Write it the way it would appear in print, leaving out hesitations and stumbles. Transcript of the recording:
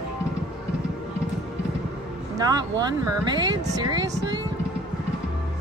Not one mermaid? Seriously?